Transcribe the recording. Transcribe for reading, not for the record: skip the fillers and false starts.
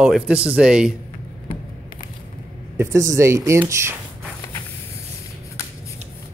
If this is a inch.